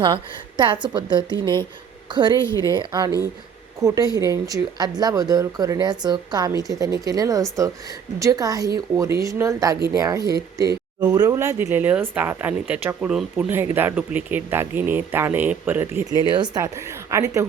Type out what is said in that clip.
त्याच पद्धतीने खरे हिरे आणि खोटे हिऱ्यांची अदलाबदल करण्याचं काम इथे त्यांनी केलेलं असतं. जे काही ओरिजिनल दागिने आहेत ते गौरवला दिलेले असतात आणि त्याच्याकडून पुन्हा एकदा डुप्लिकेट दागिने त्याने परत घेतलेले असतात आणि.